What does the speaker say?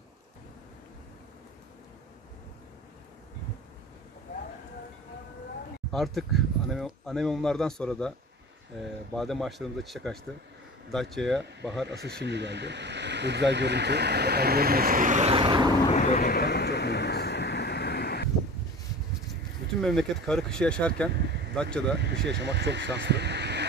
Artık anemonlardan sonra da badem ağaçlarımıza çiçek açtı. Datça'ya bahar asıl şimdi geldi. Bu güzel görüntü ve arıların eşliğinde görmekten çok memnunuz. Bütün memleket karı kışı yaşarken Datça'da kışı yaşamak çok şanslı.